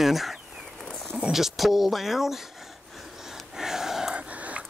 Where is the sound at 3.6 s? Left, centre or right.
Centre.